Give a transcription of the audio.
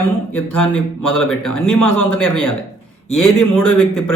యుద్ధాన్ని మొదలుపెట్టాము. అన్నీ మా సొంత నిర్ణయాలే. ఏది మూడో వ్యక్తి.